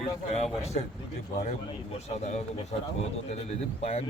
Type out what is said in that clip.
ગયા વર્ષે જે ભારે વરસાદ આવ્યો હતો, વરસાદ થયો હતો, તેને લઈને પાયા.